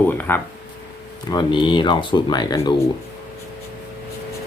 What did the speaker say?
ตรนะครับ วันนี้ลองสูตรใหม่กันดู